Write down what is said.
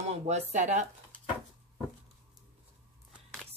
Was set up.